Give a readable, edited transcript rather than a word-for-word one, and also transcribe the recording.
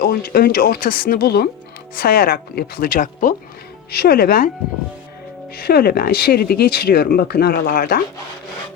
Önce ortasını bulun. Sayarak yapılacak bu. Şöyle ben şeridi geçiriyorum bakın aralardan.